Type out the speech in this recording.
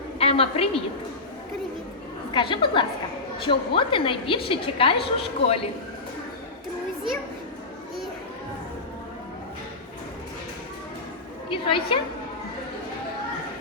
Ема, привіт! Привіт. Скажи, будь ласка, чого ти найбільше чекаєш у школі? Друзів і І що ще?